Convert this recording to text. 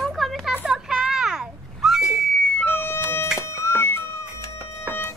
Vamos começar a tocar!